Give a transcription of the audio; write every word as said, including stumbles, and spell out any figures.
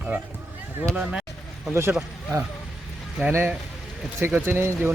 അതുപോലെ തന്നെ. സന്തോഷേട്ടാ. ആ, ഞാൻ എഫ് സി കൊച്ചിനെയും.